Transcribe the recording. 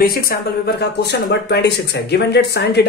Basic sample paper का question number 26 है। Given that sin theta